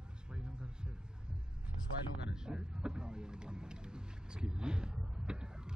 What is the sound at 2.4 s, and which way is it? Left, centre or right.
Vehicle, right.